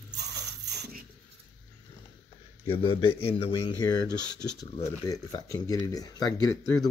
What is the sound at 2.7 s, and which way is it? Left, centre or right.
Speech, left.